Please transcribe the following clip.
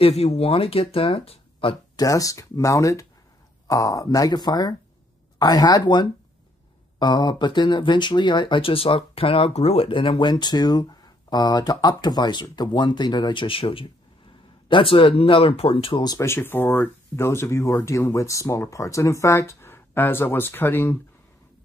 If you want to get that, a desk-mounted magnifier, I had one, but then eventually I just kind of outgrew it and then went to OptiVisor, the one thing that I just showed you. That's another important tool, especially for those of you who are dealing with smaller parts. And in fact, as I was cutting